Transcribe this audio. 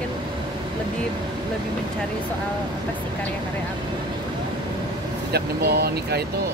Lebih mencari soal apa sih karya-karya aku. Sejak mau nikah itu.